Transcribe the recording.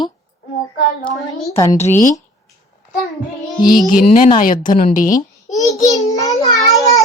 మోకాలోని తండ్రి, తండ్రి, ఈ గిన్నె నా యొద్ద నుండి ఈ గిన్నె నా.